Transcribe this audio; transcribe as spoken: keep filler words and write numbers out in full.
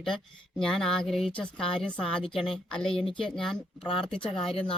ഞാൻ ആഗ്രഹിച്ച കാര്യം സാധിക്കണേ, അല്ലെ എനിക്ക് ഞാൻ പ്രാർത്ഥിച്ച കാര്യം.